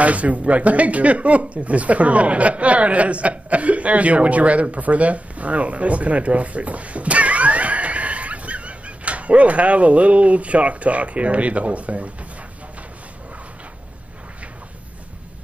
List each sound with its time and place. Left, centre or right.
0.0 s speech: right